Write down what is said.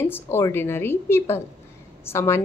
Ordinary people. सामान्य।